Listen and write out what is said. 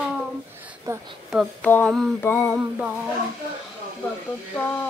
Bomb, bomb, bomb, bomb, bomb.